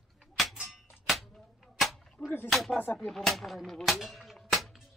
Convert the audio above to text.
Porque si se pasa pie por ahí me voy.